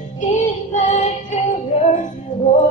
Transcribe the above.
In my failures you.